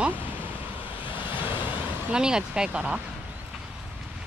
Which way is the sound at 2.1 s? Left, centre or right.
Centre.